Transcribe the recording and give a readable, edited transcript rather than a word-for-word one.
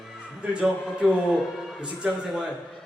힘들죠? 학교 직장 생활.